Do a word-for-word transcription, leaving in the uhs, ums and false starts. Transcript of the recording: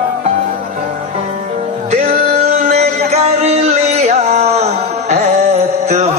दिल ने कर लिया।